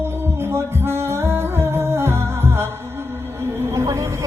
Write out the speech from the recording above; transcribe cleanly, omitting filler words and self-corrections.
หมดค่า คนนี้ไม่ใช่